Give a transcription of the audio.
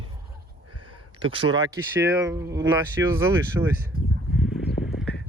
Так що раки ще наші залишились.